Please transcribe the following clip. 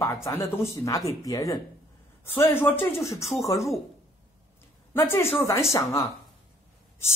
把咱的东西拿给别人，所以说这就是出和入。那这时候咱想啊。